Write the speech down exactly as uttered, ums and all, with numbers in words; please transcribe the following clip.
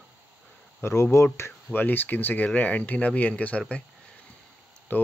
Robot वाली skin से खेल रहे हैं, एंटीना भी है इनके सर पे। तो।